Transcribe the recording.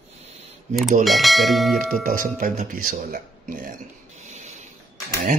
May dollar, pero yung year 2005 na piso, wala. Ayan. Ayan.